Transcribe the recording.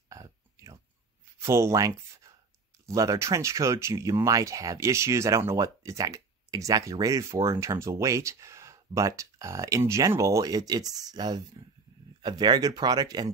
full-length leather trench coat, you might have issues. I don't know what it's exactly rated for in terms of weight, but in general, it's a very good product and